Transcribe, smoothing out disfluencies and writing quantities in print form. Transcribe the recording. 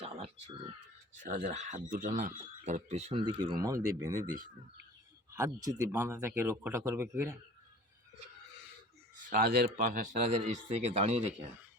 চালাক ছিল। সিরাজের হাত দুটো না তার পেছন দিকে রুমাল দিয়ে বেঁধে দিয়েছিল। হাত যদি বাঁধা থাকে রক্ষাটা করবে কি করে? সিরাজের পাশে সিরাজের স্ত্রীকে দাঁড়িয়ে রেখে।